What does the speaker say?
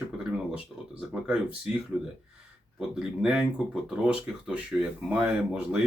Потрібно влаштовувати. Закликаю всіх людей подрібненько, потрошки, хто що як має, можливість.